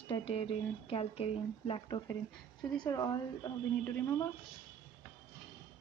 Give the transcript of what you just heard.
Statherin, calcarine, lactoferrin. So these are all we need to remember.